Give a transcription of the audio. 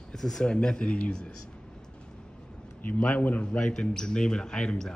It's a certain method he uses. You might want to write the name of the items out.